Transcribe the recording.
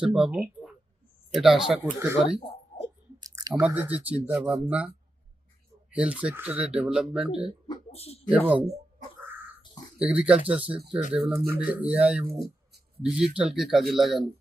পাবো, এটা আশা করতে পারি। আমাদের যে চিন্তা ভাবনা হেলথ সেক্টরের ডেভেলপমেন্টে এবং এগ্রিকালচার সেক্টর ডেভেলপমেন্টে এআই এবং ডিজিটালকে কাজে লাগানো।